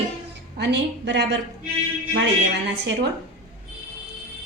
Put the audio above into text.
અને બરાબર વાળી લેવાના છે રોલ.